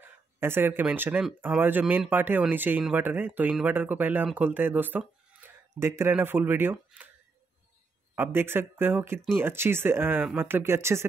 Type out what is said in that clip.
ऐसा करके मेंशन है। हमारा जो मेन पार्ट है वो नीचे इन्वर्टर है, तो इन्वर्टर को पहले हम खोलते हैं दोस्तों। देखते रहना फुल वीडियो। आप देख सकते हो कितनी अच्छी से मतलब कि अच्छे से।